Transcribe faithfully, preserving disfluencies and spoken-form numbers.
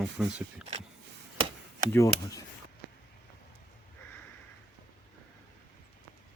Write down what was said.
В принципі, дергать.